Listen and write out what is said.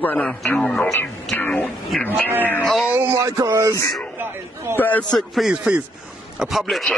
Right now. Do not do interviews. Oh my gosh. That is sick. Please, please. A public.